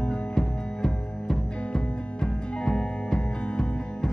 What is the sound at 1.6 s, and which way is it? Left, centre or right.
Music, left.